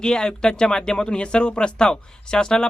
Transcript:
आयुक्तांच्या माध्यमातून हे सर्व प्रस्ताव शासनाला.